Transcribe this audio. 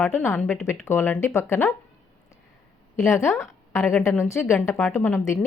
పాటు నానబెట్టి పెట్టుకోవాలండి పక్కన. ఇలాగా అరగంట నుంచి గంట పాటు మనం దీన్ని